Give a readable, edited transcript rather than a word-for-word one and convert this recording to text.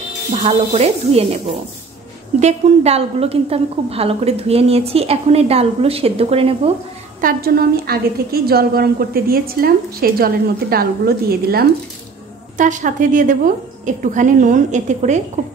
ভালো করে ধুয়ে নেব। দেখুন, ডালগুলো কিন্তু আমি খুব ভালো করে ধুয়ে নিয়েছি। এখন এই ডালগুলো সেদ্ধ করে নেব। তার জন্য আমি আগে থেকেই জল গরম করতে দিয়েছিলাম, সেই জলের মধ্যে ডালগুলো দিয়ে দিলাম। তার সাথে দিয়ে দেব একটুখানি নুন, এতে করে খুব